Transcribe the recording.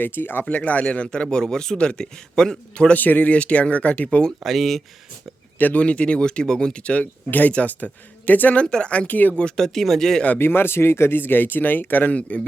घ्यायची. आपल्याकडे आल्यानंतर बरोबर सुधारते, पण थोडं शरीर यष्टी अंगाकाठी पाहून आणि त्या दोन्ही तिन्ही गोष्टी बघून तिचं घ्यायचं असतं. त्याच्यानंतर आणखी एक गोष्ट ती म्हणजे बिमार शेळी कधीच घ्यायची नाही, कारण.